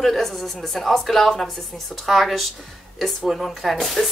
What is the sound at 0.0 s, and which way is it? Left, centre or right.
Speech, centre.